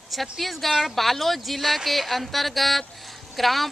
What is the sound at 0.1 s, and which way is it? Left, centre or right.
Speech, centre.